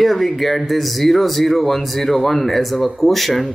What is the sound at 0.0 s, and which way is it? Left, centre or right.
Speech, centre.